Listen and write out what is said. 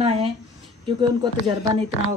आए हैं क्योंकि उनको तजर्बा नहीं इतना।